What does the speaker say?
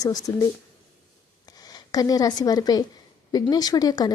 వస్తుంది. కన్యరాశి వారిపై విఘ్నేశ్వరుడి యొక్క